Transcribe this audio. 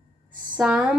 Some.